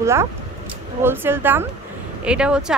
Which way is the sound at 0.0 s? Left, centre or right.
Centre.